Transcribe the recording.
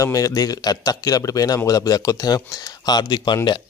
මේ දේ ඇත්තක් කියලා අපිට පේනවා. මොකද අපි දැක්කොත් එහෙම හාර්දික් පණ්ඩ්යා.